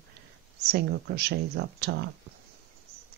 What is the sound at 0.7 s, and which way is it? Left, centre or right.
Speech, right.